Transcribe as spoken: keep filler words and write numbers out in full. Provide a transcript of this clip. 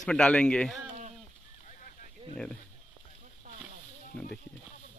इसमें डालेंगे। ये देखिए।